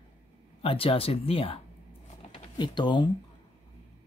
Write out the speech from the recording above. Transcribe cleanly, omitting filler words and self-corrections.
Adjacent niya. Itong